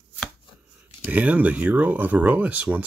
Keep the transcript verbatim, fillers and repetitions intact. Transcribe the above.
And the Hero of Iroas once.